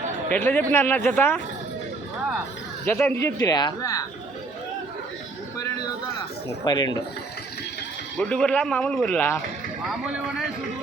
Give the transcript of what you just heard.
ఎట్లా చెప్పినారు నా జత? జత ఎంత చెప్తిరా? 32. గుడ్డు గొర్రెలా, మామూలు గొర్రెలా? మామూలు.